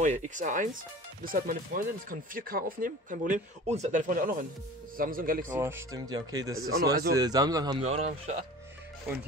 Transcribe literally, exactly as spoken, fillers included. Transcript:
Neue X A eins, das hat meine Freundin, das kann vier K aufnehmen, kein Problem. Und deine Freundin auch noch ein Samsung Galaxy. Oh, stimmt, ja, okay, das ist das Also auch noch, also neueste Samsung haben wir auch noch am Start. Und